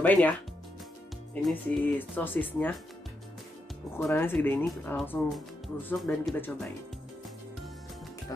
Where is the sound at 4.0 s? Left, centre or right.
Centre.